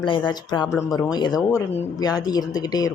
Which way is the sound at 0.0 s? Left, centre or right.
Centre.